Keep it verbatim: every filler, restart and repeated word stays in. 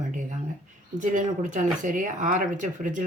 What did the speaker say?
வேண்டியதாங்க. ஜில்லுன்னு குடித்தாலும் சரி, ஆற வச்சு ஃப்ரிட்ஜில்.